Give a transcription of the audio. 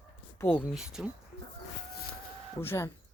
Повністю. Уже.